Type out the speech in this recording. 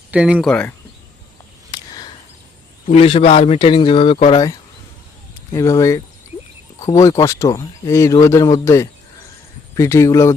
Training করায়। Police বা army training যেভাবে করায়, এইভাবে খুবই কষ্ট। এই রোদের মধ্যে পিটিগুলো।